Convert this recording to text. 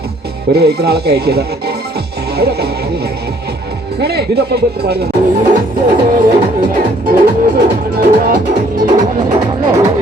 ഒരു വെഹിക്കിൾ ആളെ കയറ്റിയതാ. ഇതിനൊപ്പം പാടുന്നു.